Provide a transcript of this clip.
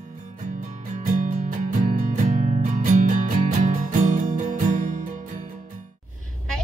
Hi.